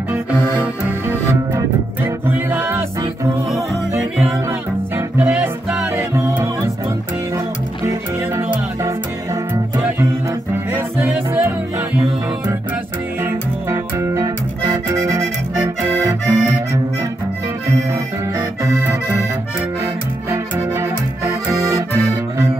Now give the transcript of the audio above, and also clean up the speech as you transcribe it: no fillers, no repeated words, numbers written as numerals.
Te cuidas, hijo de mi alma, siempre estaremos contigo, pidiendo a Dios que te ayude, ese es el mayor castigo.